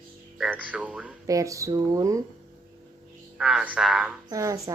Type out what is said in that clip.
80 80 53 53